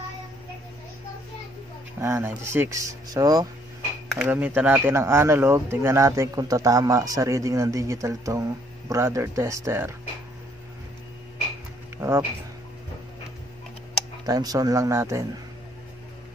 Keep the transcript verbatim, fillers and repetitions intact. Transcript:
Ah, ninety-six. So, gagamitan natin ng analog. Tingnan natin kung tatama sa reading ng digital tong Brother tester. Up. Time zone lang natin.